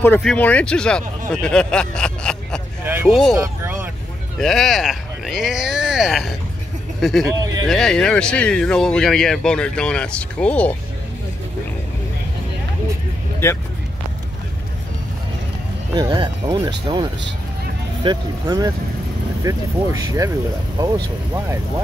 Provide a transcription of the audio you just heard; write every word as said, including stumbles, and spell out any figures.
Put a few more inches up. Yeah, cool. Yeah. Yeah. Yeah, you never see, you know what we're gonna get at Bonus Donuts. Cool. Yep. Look at that, Bonus Donuts. fifty Plymouth and fifty-four Chevy with a post with wide, wide.